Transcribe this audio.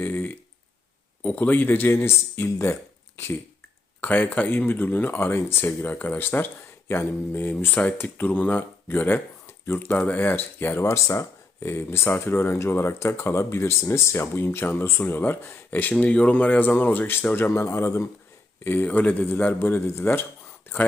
Okula gideceğiniz ildeki KYK İl Müdürlüğü'nü arayın sevgili arkadaşlar. Yani müsaitlik durumuna göre yurtlarda eğer yer varsa misafir öğrenci olarak da kalabilirsiniz. Yani bu imkanı da sunuyorlar. Şimdi yorumlara yazanlar olacak. İşte hocam ben aradım, öyle dediler, böyle dediler.